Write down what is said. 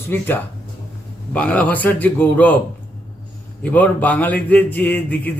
অস্মিতা, বাংলা ভাষার যে গৌরব, এবার বাঙালিদের যে দিকে।